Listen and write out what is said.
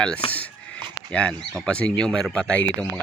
Yan, kung pansin nyo, mayroon pa tayo ditong mga